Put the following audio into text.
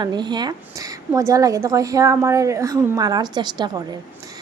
হ্যাঁ, মজা লাগে। দেখো, হ্যাঁ, আমার মারার চেষ্টা করে।